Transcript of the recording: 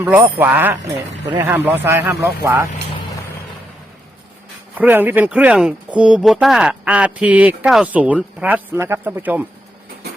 ล้อขวาเนี่ยตัวนี้ห้ามล้อซ้ายห้ามล้อขวา เครื่องนี้เป็นเครื่องคูโบต้า RT 90 Plus นะครับท่านผู้ชม